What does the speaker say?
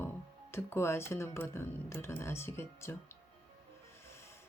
듣고 아시는 분들은 아시겠죠.